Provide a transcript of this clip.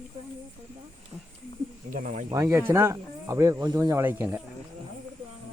வாங்கியாச்சுன்னா அப்படியே கொஞ்சம் கொஞ்சம் வளைக்கங்க.